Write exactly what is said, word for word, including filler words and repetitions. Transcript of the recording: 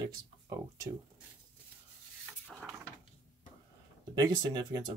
six oh two. The biggest significance of